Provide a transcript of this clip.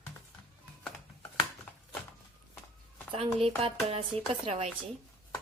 चांगली पातळ अशी पसरवायची.